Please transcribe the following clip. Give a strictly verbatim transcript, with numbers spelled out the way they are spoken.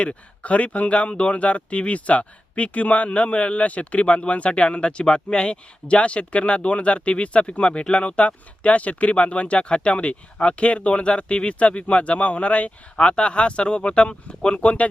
खरीप हंगाम दोन हजार तेवीसचा पीक विमा न मिळालेल्या शेतकरी बांधवांसाठी आनंदाची बातमी आहे. ज्या शेतकऱ्यांना दोन हजार तेवीसचा पीक विमा भेटला नव्हता, त्या शेतकरी बांधवांच्या खात्यामध्ये अखेर दोन हजार तेवीसचा पीक विमा जमा होणार आहे. आता हा सर्वप्रथम कोणकोणत्या